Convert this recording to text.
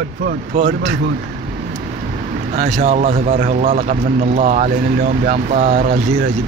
فود. ما شاء الله تبارك الله، لقد من الله علينا اليوم بأمطار غزيرة جدا.